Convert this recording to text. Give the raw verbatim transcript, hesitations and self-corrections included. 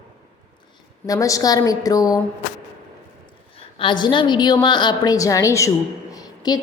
નમસ્કાર મિત્રો, આજના વિડીયોમાં આપણે જાણીશું કે.